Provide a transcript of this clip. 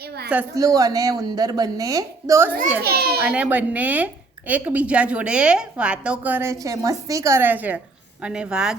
સસલું અને ઉંદર બંને દોસ્ત છે અને બંને એકબીજા જોડે વાતો કરે છે, મસ્તી કરે છે અને વાઘ.